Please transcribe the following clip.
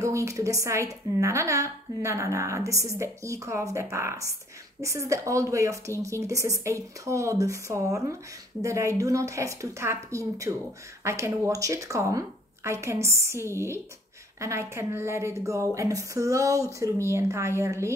Going to the side, na na na, na na na. This is the echo of the past. This is the old way of thinking. This is a thought form that I do not have to tap into. I can watch it come, I can see it, and I can let it go and flow through me entirely.